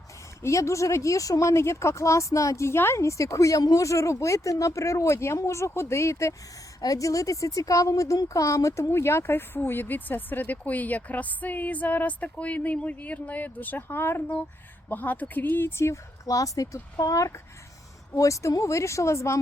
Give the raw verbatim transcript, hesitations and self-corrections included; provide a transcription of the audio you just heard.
І я дуже радію, що в мене є така класна діяльність, яку я можу робити на природі. Я можу ходити, е, ділитися цікавими думками, тому я кайфую. Дивіться, серед якої я краси зараз такої неймовірної, дуже гарно, багато квітів, класний тут парк. Ось тому вирішила з вами.